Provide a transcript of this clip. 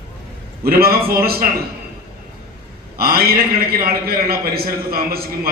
ഒരു ഭാഗം ഫോറസ്റ്റാണ്. ആയിരക്കണക്കിന് ആൾക്കാരാണ് ആ പരിസരത്ത് താമസിക്കും.